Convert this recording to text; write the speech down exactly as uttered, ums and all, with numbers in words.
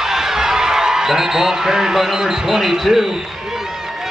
That ball carried by number twenty-two.